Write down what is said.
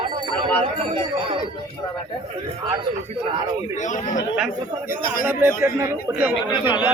ఆడ చూపించిన ఆడ ఉంది. దానికోసం అల్లర్లు ఏం చేసినారు?